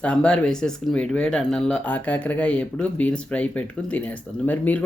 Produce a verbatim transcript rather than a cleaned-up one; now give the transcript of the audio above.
సాంబార్ వేసేసుకుని వేడివేడి అన్నంలో ఆకాకరగా ఎప్పుడు బీన్స్ ఫ్రై పెట్టుకుని తినేస్తుంది. మరి మీరు.